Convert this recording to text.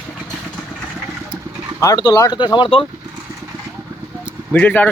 আর তোল, আর তোল, সামার তোল, মিডিলটা।